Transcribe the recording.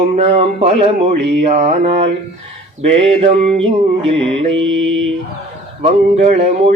நாம் பல மொழியானால் பேதம் இங்கில்லை. வங்கள மொழி.